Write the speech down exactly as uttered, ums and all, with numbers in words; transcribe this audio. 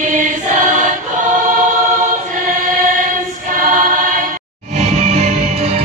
Is a golden sky.